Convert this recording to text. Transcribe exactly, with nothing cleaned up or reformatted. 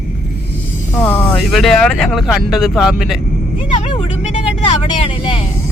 ആ, ഇവിടെയാണ് ഞങ്ങൾ കണ്ടത് പാമ്പിനെ. നമ്മള് ഉടുമ്പിനെ കണ്ടത് അവിടെയാണല്ലേ?